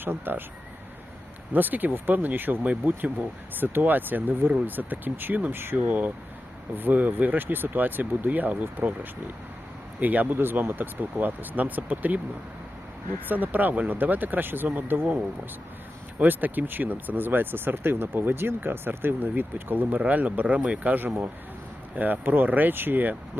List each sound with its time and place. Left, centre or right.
0.0 s speech: right
1.5 s speech: right
13.2 s speech: right
16.1 s speech: right